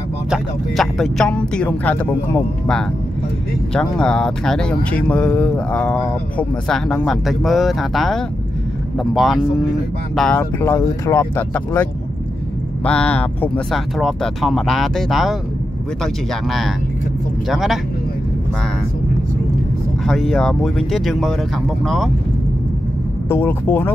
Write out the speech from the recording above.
ចាក់ទៅចំទីរួមខេត្តត្បូងឃ្មុំបាទ។ អញ្ចឹងថ្ងៃនេះខ្ញុំជិះមើលភូមិសាស្ត្រហ្នឹងបន្តិចមើលថាតើតំបន់ដែលផ្លូវធ្លាប់តែទឹកលិច បាទ ភូមិសាស្ត្រធ្លាប់តែធម្មតាទេ តើវាទៅជាយ៉ាងណាអញ្ចឹងណាបាទ។ ហើយមួយវិញទៀតយើងមើលនៅខាងមុខនោះទួលខ្ពស់នោះ។